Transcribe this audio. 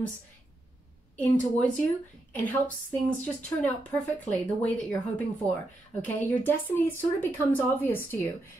In towards you and helps things just turn out perfectly the way that you're hoping for, okay? Your destiny sort of becomes obvious to you.